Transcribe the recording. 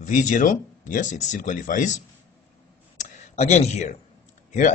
V0, yes, it still qualifies. Again here